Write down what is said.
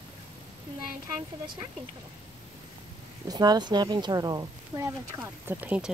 And then time for the snapping turtle. It's not a snapping turtle. Whatever it's called. It's a painted.